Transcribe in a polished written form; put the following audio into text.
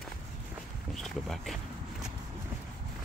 Wants to go back.